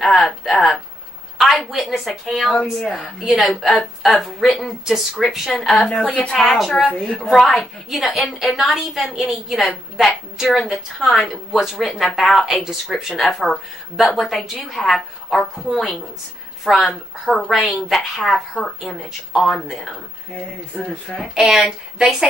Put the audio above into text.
Eyewitness accounts, Oh, yeah. You know, of written description of No Cleopatra. Photography. Right. You know, and not even any, you know, that during the time was written about a description of her. But what they do have are coins from her reign that have her image on them. Yes, that's right. And they say